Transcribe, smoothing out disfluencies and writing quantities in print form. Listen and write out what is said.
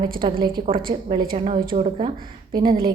വെച്ചിട്ട് അതിലേക്ക് കുറച്ച് വെളിച്ചെണ്ണ ഒഴിച്ചു കൊടുക്കുക. പിന്നെ അതിലേക്ക്